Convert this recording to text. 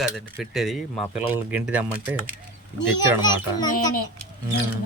కాదండి పెట్టేది, మా పిల్లలు గెంటి తెమ్మంటే ఇది తెచ్చారనమాట. నేనే.